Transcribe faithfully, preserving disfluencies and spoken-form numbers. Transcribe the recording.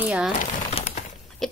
Niya.